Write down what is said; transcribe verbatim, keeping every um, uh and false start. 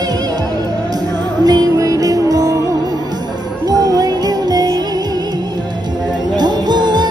你為了我，我為了你，痛苦。